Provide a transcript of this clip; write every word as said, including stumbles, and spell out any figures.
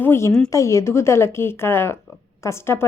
నువ్వు ఇంత ఎదుగుదలకి క కష్టపడి.